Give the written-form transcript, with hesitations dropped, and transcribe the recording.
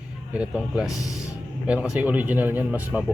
Ganitong class. Meron kasi original niyan, mas mabuhok.